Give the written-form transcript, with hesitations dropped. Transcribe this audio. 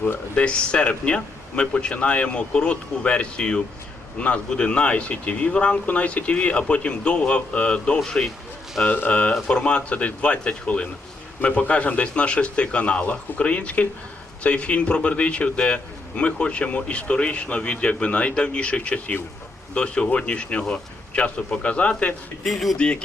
Десь з серпня ми починаємо коротку версію. У нас буде на ICTV вранку, на ICTV, а потім довший формат, це десь 20 хвилин. Ми покажемо десь на шести каналах українських цей фільм про Бердичів, де ми хочемо історично від якби найдавніших часів до сьогоднішнього часу показати. Ті люди, які